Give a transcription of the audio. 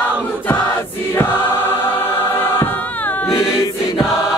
Mutazira izina.